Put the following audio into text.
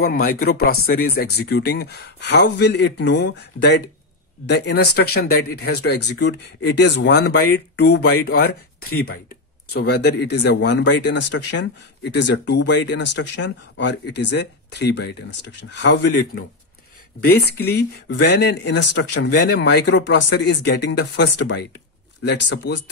Microprocessor is executing, how will it know that the instruction that it has to execute, it is 1 byte, 2 byte or 3 byte? So whether it is a 1 byte instruction, it is a 2 byte instruction, or it is a 3 byte instruction, how will it know? Basically, when a microprocessor is getting the first byte, let's suppose.